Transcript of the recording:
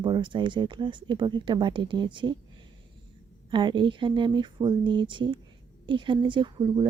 বড় সাইজের গ্লাস এবং একটা বাটি নিয়েছি। আর এইখানে আমি ফুল নিয়েছি। এখানে যে ফুলগুলো।